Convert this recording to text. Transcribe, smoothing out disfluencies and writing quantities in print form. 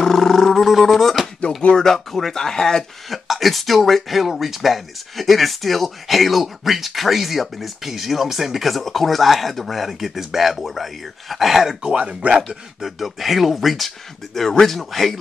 Yo, word up, Cooners. It's still Halo Reach madness. It is still Halo Reach crazy up in this piece. You know what I'm saying? Because of Cooners, I had to run out and get this bad boy right here. I had to go out and grab the Halo Reach, the original Halo.